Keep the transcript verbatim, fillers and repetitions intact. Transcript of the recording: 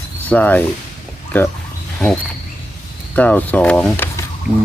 ซ้ายก็หกเก้าสอง อื